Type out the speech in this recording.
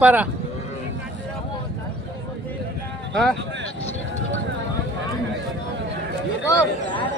ವ್ಯಾಪಾರ? ಹಾಂ.